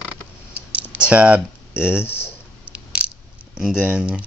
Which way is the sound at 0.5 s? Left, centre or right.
Centre.